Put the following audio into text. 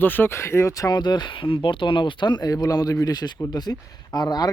দর্শক, এই হচ্ছে আমাদের বর্তমান অবস্থান, এই বলে আমাদের ভিডিও শেষ করতেছি। আর।